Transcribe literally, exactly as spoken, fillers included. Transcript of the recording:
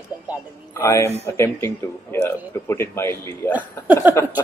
Academies. I am attempting to, yeah, Okay. to put it mildly, yeah.